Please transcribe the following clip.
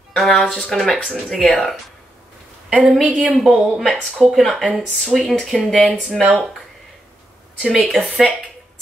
And I was just going to mix them together. In a medium bowl, mix coconut and sweetened condensed milk to make a thick,